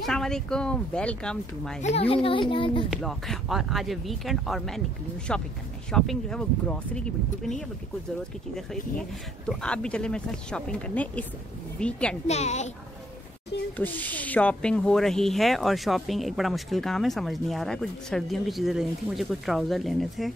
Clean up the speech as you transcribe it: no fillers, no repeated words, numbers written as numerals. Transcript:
अस्सलाम, welcome to my new vlog। और आज है वीकेंड और मैं निकली हूँ शॉपिंग करने। शॉपिंग जो है वो ग्रॉसरी की बिल्कुल भी नहीं है, बल्कि कुछ ज़रूरत की चीज़ें खरीदनी है। तो आप भी चले मेरे साथ शॉपिंग करने इस वीकेंड पे। तो शॉपिंग हो रही है और शॉपिंग एक बड़ा मुश्किल काम है, समझ नहीं आ रहा है। कुछ सर्दियों की चीज़ें लेनी थी मुझे, कुछ ट्राउज़र लेने थे।